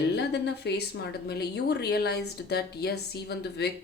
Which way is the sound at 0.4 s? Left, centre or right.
Left.